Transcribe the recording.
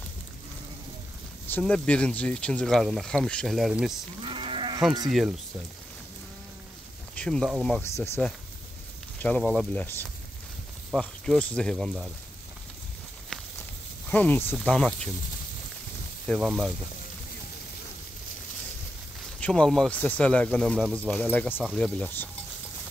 İçində birinci, ikinci qarına xam eşəklərimiz hamısı yelin üstədir. Kim də almaq istəsə gəlib ala bilər. Bax, görürsünüz heyvanları. Hamısı dana kimi heyvanlardır. Kim almaq istəsə əlaqə nömrəmiz var, əlaqə saxlaya bilər.